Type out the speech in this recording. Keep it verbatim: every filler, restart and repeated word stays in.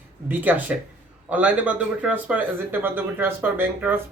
বিকাশে। অনলাইনের মাধ্যমে ট্রান্সফার, এজেন্টের মাধ্যমে transfer, bank transfer.